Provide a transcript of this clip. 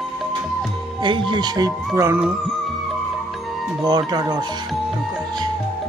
এই যে সেই পুরানো বট আর অশ্বত্থ গাছ।